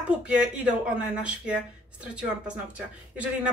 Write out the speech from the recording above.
Pupie idą one na szwie, straciłam paznokcia. Jeżeli na